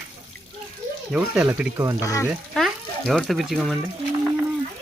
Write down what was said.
ఎవరితో ఎలా పిడుకోమంటారు ఇది? ఎవరితో పిచ్చుకోమండి?